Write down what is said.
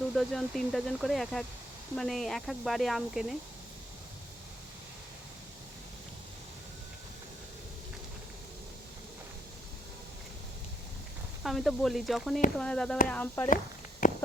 2 dozen 3 dozen করে এক এক মানে এক এক বাড়ি আম কেনে। আমি তো বলি যখনই তোমাদের দাদাভাই আম পাড়ে।